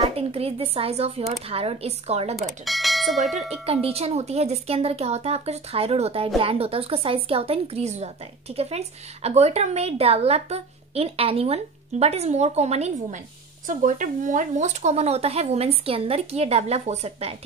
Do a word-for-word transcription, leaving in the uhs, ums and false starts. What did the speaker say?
That increase the size of your thyroid is called a goitre. So goitre एक condition होती है जिसके अंदर क्या होता है, आपका जो थायराइड होता है, ग्लैंड होता है, उसका साइज क्या होता है, इंक्रीज हो जाता है। ठीक है friends, a goitre may develop in anyone but is more common in women. So goitre most common होता है वुमेन्स के अंदर कि ये डेवलप हो सकता है।